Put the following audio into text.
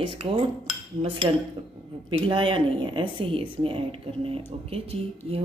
इसको मसलन पिघलाया नहीं है, ऐसे ही इसमें ऐड करना है। ओके जी, ये।